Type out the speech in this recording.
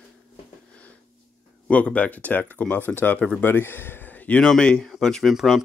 Welcome back to Tactical Muffin Top, everybody. You know me, a bunch of impromptu.